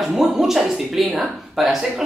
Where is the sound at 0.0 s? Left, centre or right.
Centre.